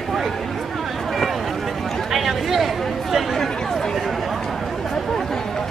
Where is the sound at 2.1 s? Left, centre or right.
Centre.